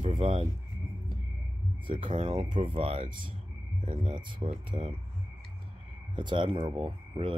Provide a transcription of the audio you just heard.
Provide. The Colonel provides, and that's what that's admirable, really.